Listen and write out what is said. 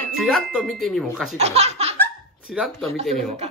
チラッと見てみもおかしいから。チラッと見てみも。